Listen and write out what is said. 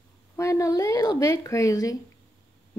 Went a little bit crazy.